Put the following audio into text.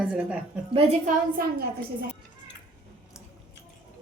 भजी खाऊन सांगा कसे झाले.